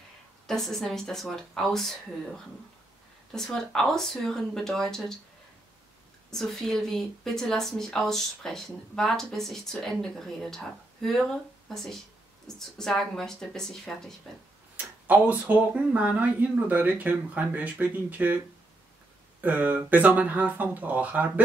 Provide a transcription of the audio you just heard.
Das ist nämlich das Wort aushören. Das Wort aushören bedeutet so viel wie: Bitte lass mich aussprechen, warte, bis ich zu Ende geredet habe. Höre, was ich sagen möchte, bis ich fertig bin. Aushören معنای این رو داره که می‌خوایم بهش بگین که بذار من حرفمو تا آخر.